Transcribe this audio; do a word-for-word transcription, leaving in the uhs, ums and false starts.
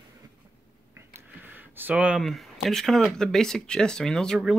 So, um, yeah, just kind of the basic gist. I mean, those are really